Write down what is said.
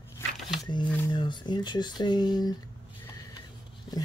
Anything else interesting?